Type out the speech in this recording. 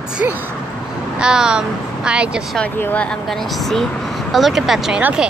I just showed you what I'm gonna see. Oh, look at that train. Okay.